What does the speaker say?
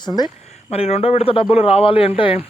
మరి రెండో విడత డబ్బులు రావాలి అంటే